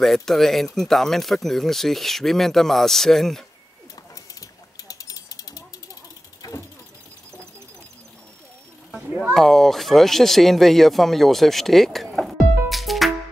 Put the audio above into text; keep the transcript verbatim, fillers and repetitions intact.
Weitere Entendamen vergnügen sich schwimmendermaßen. Auch Frösche sehen wir hier vom Josefsteg.